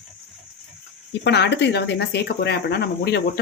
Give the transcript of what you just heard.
இப்போ நான் அடுத்து இதில் வந்து என்ன சேர்க்க போகிறேன் அப்படின்னா, நம்ம முடியில ஒட்டு.